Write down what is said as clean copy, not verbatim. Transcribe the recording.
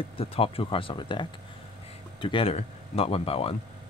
The top two cards of the deck together, not one by one.